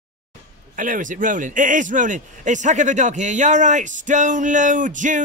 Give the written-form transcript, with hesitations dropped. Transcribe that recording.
Hello, is it rolling? It is rolling. It's Heck of a Dog here. You all right, Stone Low Jr.?